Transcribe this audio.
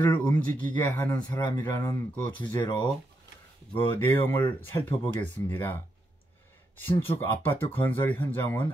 움직이게 하는 사람이라는 그 주제로 그 내용을 살펴보겠습니다. 신축 아파트 건설 현장은